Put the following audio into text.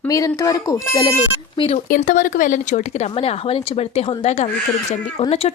మీరు ఇంతవరకు వెళ్ళని చోటికి రమ్మని ఆహ్వానించబడితే హుందాగా అంగీకరించండి. ఉన్న చోట.